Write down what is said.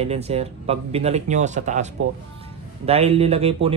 Silencer. Pag binalik nyo sa taas po. Dahil nilagay po ni